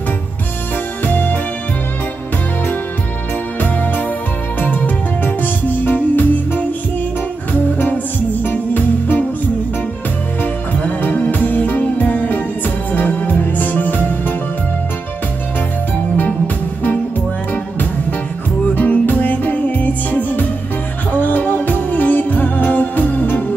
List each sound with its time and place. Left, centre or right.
1.0 s music: left
3.6 s music: left
8.5 s music: left
10.4 s music: left
18.8 s music: left